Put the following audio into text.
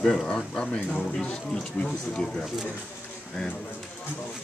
Better. Our main goal each week is to get better. And